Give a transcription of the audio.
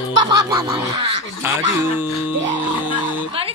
Adieu.